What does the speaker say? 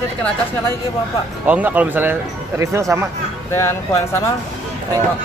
Kena charge-nya lagi, Bapak. Oh enggak, kalau misalnya refill sama dengan kuah yang sama. Oh.